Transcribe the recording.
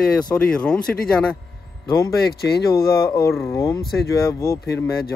Sorry रोम city जाना है। रोम पे एक चेंज होगा और रोम से जो है वो फिर मैं।